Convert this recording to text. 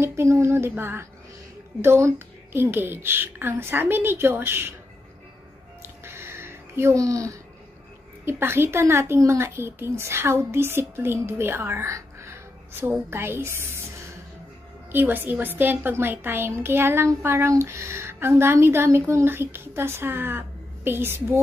Ni Pinuno, 'di ba? Don't engage. Ang sabi ni Josh, yung ipakita nating mga 18s how disciplined we are. So guys, iwas-iwas din pag may time. Kaya lang parang ang dami-dami kong nakikita sa Facebook.